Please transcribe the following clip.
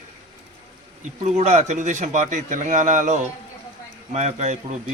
ఇప్పుడు కూడా తెలుగుదేశం పార్టీ తెలంగాణలో మా యొక్క ఇప్పుడు.